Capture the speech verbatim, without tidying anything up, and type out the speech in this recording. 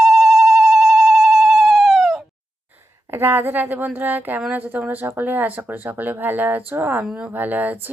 রাধে রাধে বন্ধুরা, কেমন আছো তোমরা সকলে? আশা করি সকলে ভালো আছো, আমিও ভালো আছি।